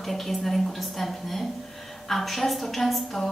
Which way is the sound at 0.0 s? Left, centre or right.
Centre.